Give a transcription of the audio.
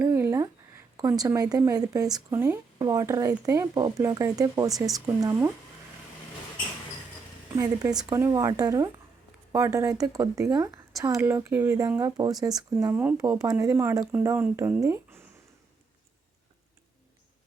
ఇలా కొంచెం అయితే మెదిపేసుకొని వాటర్ అయితే పోపులోకి అయితే పోసేసుకుందాము. మెదిపేసుకొని వాటర్ అయితే కొద్దిగా చారులోకి ఈ విధంగా పోసేసుకుందాము. పోపు అనేది మాడకుండా ఉంటుంది.